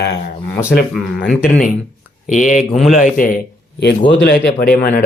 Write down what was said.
ముసలి మంత్రిని ఏ గుమ్ములో అయితే, ఏ గోతులో అయితే పడేయమన్నాడు.